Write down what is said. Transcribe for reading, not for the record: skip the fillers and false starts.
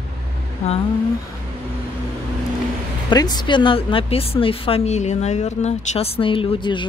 В принципе, написанные фамилии, наверное, частные люди.